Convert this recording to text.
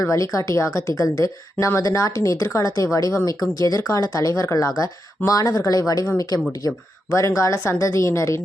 வழிகாட்டியாக திகழ்ந்து நமது நாட்டின் எதிர்காலத்தை வடிவமைக்கும் எதிர்கால தலைவர்களாக மாணவர்களை வடிவமைக்க முடியும். வருங்கால சந்ததியினரின்.